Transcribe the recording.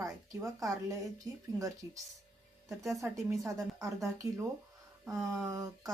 किंवा कारल्याची finger chips. तर त्यासाठी मी साधारण अर्धा किलो.